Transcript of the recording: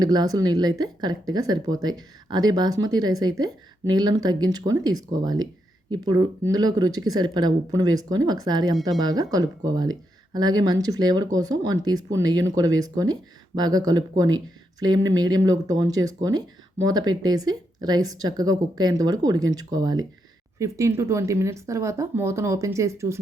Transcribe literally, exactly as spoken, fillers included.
గ్లాసుల నీళ్ళు అయితే కరెక్ట్గా సరిపోతాయి. అదే బాస్మతి రైస్ అయితే నీళ్లను తగ్గించుకొని తీసుకోవాలి. ఇప్పుడు ఇందులోకి రుచికి సరిపడా ఉప్పును వేసుకొని ఒకసారి అంతా బాగా కలుపుకోవాలి. అలాగే మంచి ఫ్లేవర్ కోసం one tea spoon నెయ్యిని కూడా వేసుకొని బాగా కలుపుకొని ఫ్లేమ్ని మీడియంలోకి టోన్ చేసుకొని మూత పెట్టేసి రైస్ చక్కగా కుక్ అయ్యేంత వరకు ఉడికించుకోవాలి. Fifteen to twenty minutes తర్వాత మూతను ఓపెన్ చేసి చూసిన.